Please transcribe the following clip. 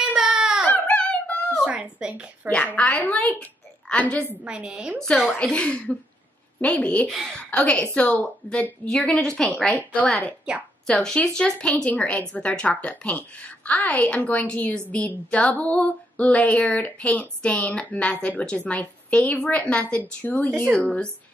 Rainbow! The rainbow! I was trying to think for a second. I'm just... My name? So, I maybe. Okay, so you're going to just paint, right? Go at it. Yeah. So she's just painting her eggs with our chalked up paint. I am going to use the double layered paint stain method, which is my favorite method to use.